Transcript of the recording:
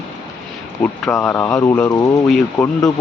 உற்றார் ஆருளரோ உயிர் கொண்டு.